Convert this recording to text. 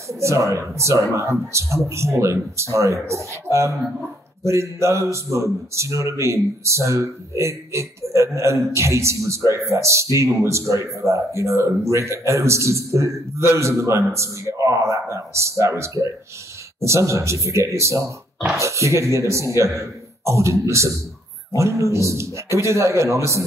Sorry, I'm appalling. Sorry. But in those moments, you know what I mean? So and Katie was great for that. Stephen was great for that, you know, and Rick. And it was just, those are the moments where you go, oh, that was great. And sometimes you forget yourself. You get to the end of the scene and go, oh, I didn't listen. Why didn't I listen? Can we do that again? I'll listen.